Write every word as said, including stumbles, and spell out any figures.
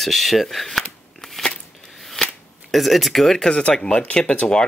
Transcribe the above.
Of shit. It's, it's good because it's like Mudkip, it's water.